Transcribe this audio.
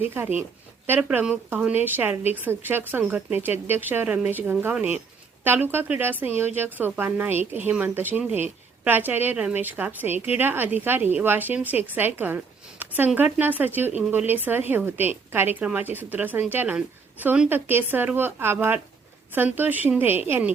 अधिकारी, तर प्रमुख पाहुणे शारीरिक शिक्षक संघटनेचे अध्यक्ष रमेश गंगावणे, तालुका क्रीडा संयोजक सोपान नाईक, हेमंत शिंदे, प्राचार्य रमेश कापसे, क्रीडा अधिकारी वाशिम शेख सायकल संघटना सचिव इंगोले सर हे होते. कार्यक्रमाचे सूत्रसंचालन सोनटक्के सर व आभार संतोष शिंदे यांनी.